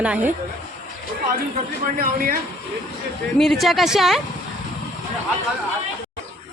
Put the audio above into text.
आहे. मिरच्या कशा आहे?